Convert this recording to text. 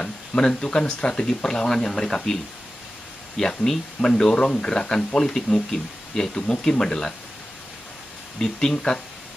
Menentukan strategi perlawanan yang mereka pilih, yakni mendorong gerakan politik mukim, yaitu Mukim Medelat, di tingkat